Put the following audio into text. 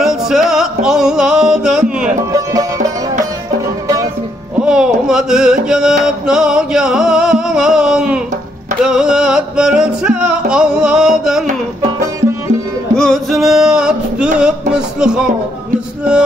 Verilse Allah'dan, olmadı gelip nagihan. Devlet verilse Allah'dan, gözünü tutup misli.